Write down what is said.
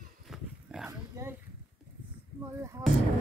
Ayan. Small house.